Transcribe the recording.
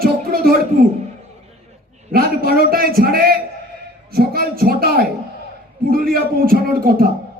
চক্রধরপুর রাত 12টায় ছাড়ে, সকাল 6টায় পুরুলিয়া পৌঁছানোর কথা।